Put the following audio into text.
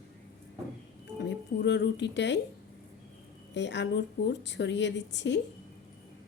আমি পুরো রুটিটাই এই আলুর পুর ছড়িয়ে দিচ্ছি।